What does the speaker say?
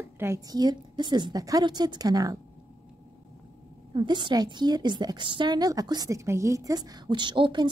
Right here, this is the carotid canal. And this right here is the external acoustic meatus, which opens